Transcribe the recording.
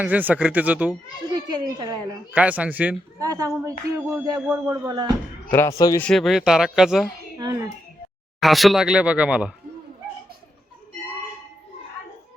सांगशील सक्रितीचं तू? शुभेच्छा देईन सगळ्याला. काय सांगशील? काय सांगू म्हणजे तीळ गोड द्या, गोड गोड बोला. तर असा विषय भाई तारक्काचा. हा ना. हसू लागले बघा मला.